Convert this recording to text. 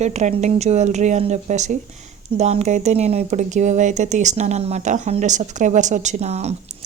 Trending jewellery అని చెప్పేసి. దానికైతే నేను ఇప్పుడు గివ్ అవే అయితే తీస్తున్నాను అనమాట. 100 సబ్స్క్రైబర్స్ వచ్చిన.